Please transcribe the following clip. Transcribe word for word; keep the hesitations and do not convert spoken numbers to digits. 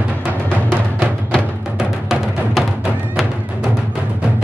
(no speech)